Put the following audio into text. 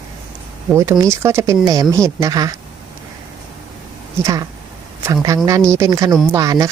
โอ้ยตรงนี้ก็จะเป็นแหนมเห็ดนะคะ นี่ค่ะ ฝั่งทางด้านนี้เป็นขนมหวานนะคะ